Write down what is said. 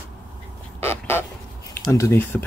Underneath the